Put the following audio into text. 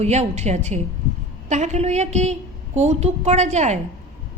হইয়া উঠিয়াছে, তাহাকে লইয়া কি কৌতুক করা যায়?